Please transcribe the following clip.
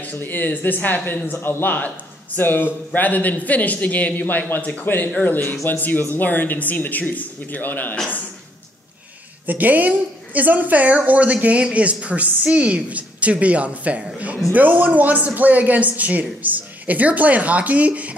Actually is. This happens a lot. So rather than finish the game, you might want to quit it early once you have learned and seen the truth with your own eyes. The game is unfair, or the game is perceived to be unfair. No one wants to play against cheaters. If you're playing hockey